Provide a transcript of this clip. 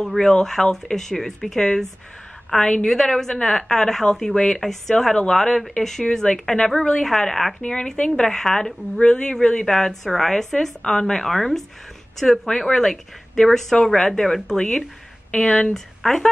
Real health issues, because I knew that I was at a healthy weight. I still had a lot of issues. Like, I never really had acne or anything, but I had really, really bad psoriasis on my arms to the point where like they were so red they would bleed. And I thought